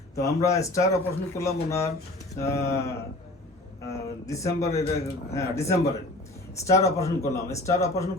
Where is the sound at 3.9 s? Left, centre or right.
Centre.